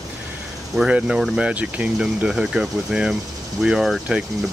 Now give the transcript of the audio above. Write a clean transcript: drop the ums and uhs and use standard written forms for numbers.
We're heading over to Magic Kingdom to hook up with them. We are taking the